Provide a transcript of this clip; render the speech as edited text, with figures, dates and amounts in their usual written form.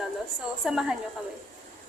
So, samahan niyo kami.